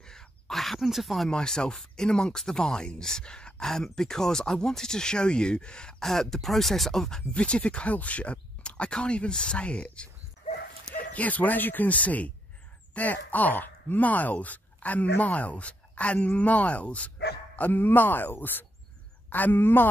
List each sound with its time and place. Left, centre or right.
0.0 s a sound: centre
1.3 s speech: centre
17.6 s speech: left